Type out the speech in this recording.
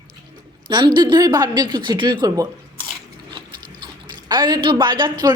আমি তো ধরে ভাবছি একটু খিচুড়ি করবো, আর একটু বাজার চলে।